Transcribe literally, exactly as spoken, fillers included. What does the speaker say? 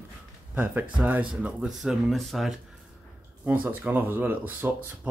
Perfect size, and it'll be the same on this side. Once that's gone off as well, it'll support.